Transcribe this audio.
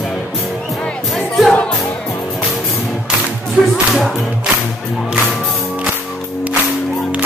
Hands up. Twist time.